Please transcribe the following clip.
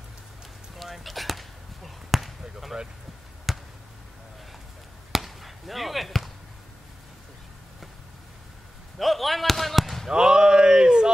Line. There you go, Fred. No. You win. No, line, line, line, line. Nice.